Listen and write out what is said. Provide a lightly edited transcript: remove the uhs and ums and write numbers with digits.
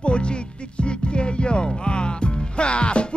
ポジって聞けよ。はあ。